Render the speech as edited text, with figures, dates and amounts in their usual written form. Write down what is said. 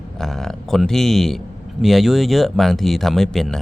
คนที่มีอายุเยอะๆบางทีทำไม่เป็นนะ